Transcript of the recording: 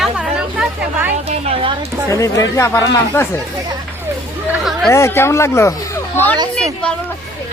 Celebrity আবার নামতেছে। এ কেমন লাগলো? অনেক ভালো লাগছে।